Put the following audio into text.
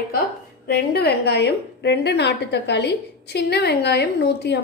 Cup, 2 வெங்காயம், 2 நாட்டு தக்காளி, சின்ன வெங்காயம் 150.